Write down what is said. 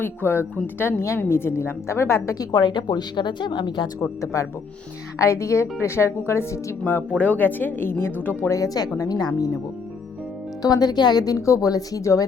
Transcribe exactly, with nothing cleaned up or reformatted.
ওই খুন্তিটা নিয়ে আমি মেজে নিলাম। তারপরে বাদবাকি কড়াইটা পরিষ্কার আছে, আমি কাজ করতে পারবো। আর এদিকে প্রেশার কুকারে সিটি পড়েও গেছে, এই নিয়ে দুটো পড়ে গেছে, এখন আমি নামিয়ে নেব। তোমাদেরকে আগের দিনকেও বলেছি, যবে।